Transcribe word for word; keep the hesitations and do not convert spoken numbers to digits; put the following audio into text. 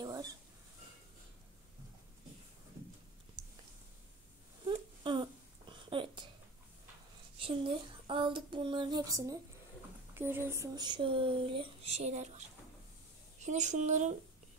Var. Evet. Şimdi aldık bunların hepsini. Görüyorsunuz, şöyle şeyler var. Şimdi şunların.